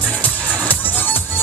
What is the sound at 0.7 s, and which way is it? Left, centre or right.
Music, left.